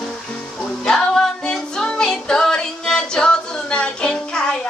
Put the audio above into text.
おいらはネズミ捕りが上手な喧嘩屋。